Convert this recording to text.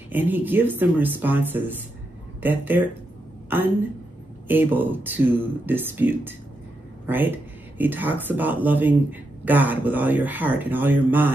And he gives them responses that they're unable to dispute, right? He talks about loving God with all your heart and all your mind.